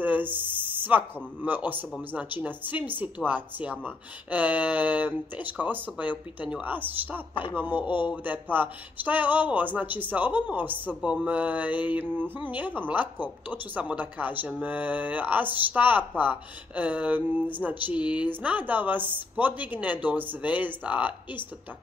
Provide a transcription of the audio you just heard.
Svakom osobom, znači nad svim situacijama. Teška osoba je u pitanju, as štapa imamo ovde, pa šta je ovo? Znači sa ovom osobom nije vam lako, to ću samo da kažem. As štapa, znači zna da vas podigne do zvezda, isto tako.